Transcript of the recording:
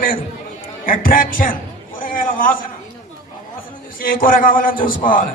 లేదు. అట్రాక్షన్, కూరగాయల వాసన, ఆ వాసన చూసి ఏ కూర కావాలని చూసుకోవాలి.